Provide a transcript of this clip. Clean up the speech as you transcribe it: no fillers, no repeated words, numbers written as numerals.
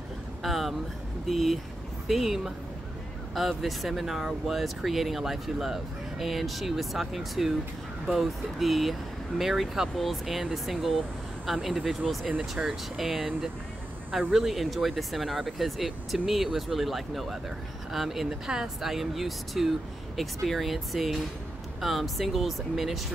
The theme of the seminar was creating a life you love. And she was talking to both the married couples and the single individuals in the church. And I really enjoyed the seminar because to me, it was really like no other. In the past, I am used to experiencing singles ministry.